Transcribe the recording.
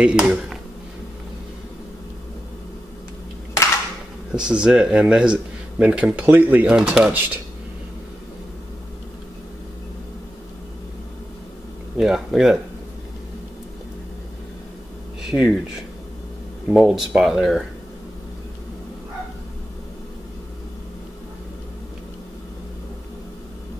You. This is it, and that has been completely untouched. Yeah, look at that huge mold spot there.